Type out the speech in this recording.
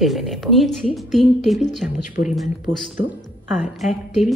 টেলে নেব। নিয়েছি 3 টেবিল চামচ পরিমাণ পোস্ত আর 1 টেবিল